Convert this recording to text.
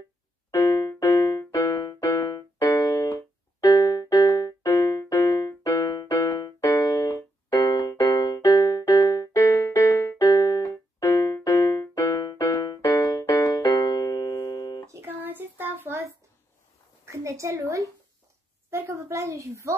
Și cam acesta a fost cântecelul. Sper că vă place și vouă.